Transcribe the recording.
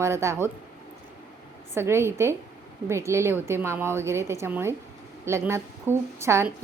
मारत आहोत. सगळे इथे भेटलेले होते मामा वगैरे, त्याच्यामुळे लग्नात खूप छान.